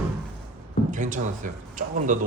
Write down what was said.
괜찮았어요. 조금 더.